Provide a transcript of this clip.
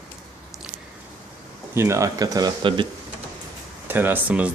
Yine arka tarafta bir terasımız.